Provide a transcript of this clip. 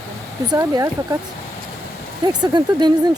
Güzel bir yer fakat tek sıkıntı denizin.